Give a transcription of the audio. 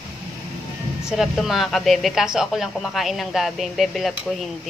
Sarap to mga kabebe. Kaso ako lang kumakain ng gabi. Yung bebe love ko hindi.